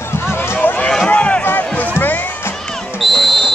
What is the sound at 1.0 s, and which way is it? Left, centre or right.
Run, centre.